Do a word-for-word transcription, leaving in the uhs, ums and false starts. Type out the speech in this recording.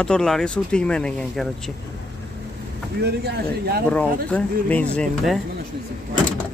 Motorlarga suv tegmagan ekan, короче. Bir olti benzinda.